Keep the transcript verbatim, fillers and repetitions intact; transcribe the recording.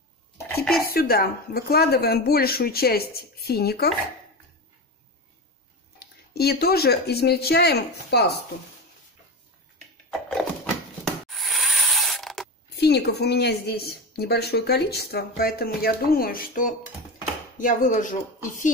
Теперь сюда выкладываем большую часть фиников и тоже измельчаем в пасту. Фиников у меня здесь небольшое количество, поэтому я думаю, что я выложу и финики.